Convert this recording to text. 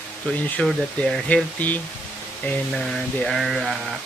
to ensure that they are healthy and they are